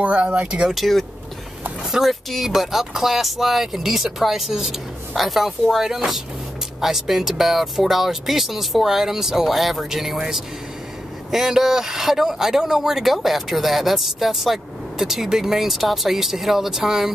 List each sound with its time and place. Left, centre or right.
0.0 s speech: right
0.7 s speech: centre